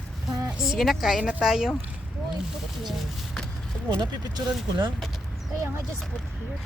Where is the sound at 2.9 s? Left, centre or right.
Centre.